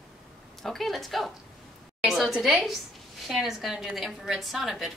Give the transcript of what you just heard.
Okay, let's go. Okay, so today Shannon's going to do the infrared sauna bed.